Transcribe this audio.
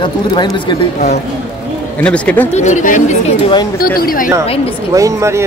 Thoothukudi wine biscuit. என்ன biscuit? Thoothukudi wine biscuit. Thoothukudi wine biscuit. Wine மாதிரி.